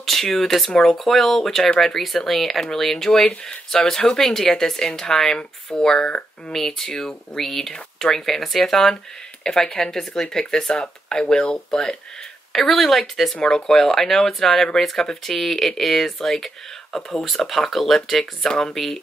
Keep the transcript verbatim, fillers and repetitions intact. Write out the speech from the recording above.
To This Mortal Coil, which I read recently and really enjoyed. So I was hoping to get this in time for me to read during Fantasy-a-thon. If I can physically pick this up, I will, but I really liked This Mortal Coil. I know it's not everybody's cup of tea. It is like a post-apocalyptic zombie.